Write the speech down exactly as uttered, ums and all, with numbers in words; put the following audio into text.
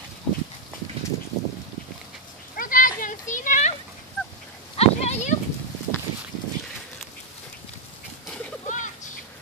Rosa, do you wanna see now? I'll show you. Watch.